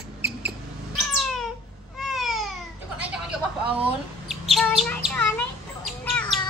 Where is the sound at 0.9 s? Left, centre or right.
Centre.